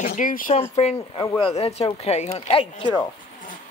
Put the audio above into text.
You do something? Oh, well, that's okay, hon. Hey, get off.